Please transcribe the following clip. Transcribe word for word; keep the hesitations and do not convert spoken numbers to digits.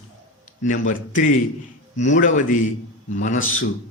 Number three, మూడవది మనస్సు.